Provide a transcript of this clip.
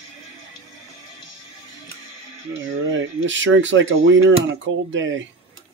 All right, this shrinks like a wiener on a cold day.